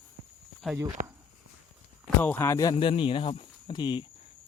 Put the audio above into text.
อายุ เข้าหาเดือนเดือนนี้นะครับวันที่